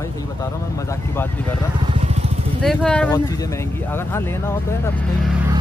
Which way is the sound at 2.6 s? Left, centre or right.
Centre.